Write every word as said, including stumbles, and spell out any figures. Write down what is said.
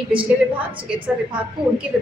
बिजली विभाग, चिकित्सा विभाग को उनके।